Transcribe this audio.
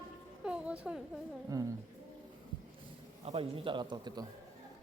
어, 손, 손, 손. 응. 아빠 유진이 따라갔다 올게 또.